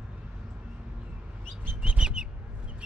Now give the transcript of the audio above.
(no speech)